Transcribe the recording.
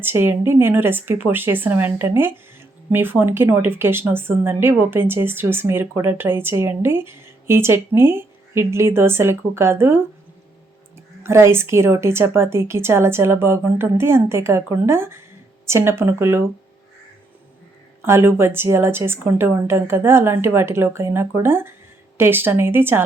చేయండి. నేను recipe post చేసిన వెంటనే మీ ఫోన్కి నోటిఫికేషన్ వస్తుందండి. ఓపెన్ చేసి చూసి మీరు కూడా ట్రై చేయండి. ఈ చట్నీ ఇడ్లీ దోశలకు కాదు, రైస్కి, రోటీ, చపాతీకి చాలా చాలా బాగుంటుంది. అంతేకాకుండా చిన్న పునుకులు, ఆలు బజ్జీ అలా చేసుకుంటూ ఉంటాం కదా, అలాంటి వాటిలోకైనా కూడా టేస్ట్ అనేది చాలా.